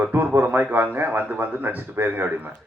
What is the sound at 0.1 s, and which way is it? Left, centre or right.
A man's voice, right.